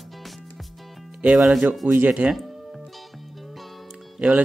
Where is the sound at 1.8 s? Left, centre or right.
Right.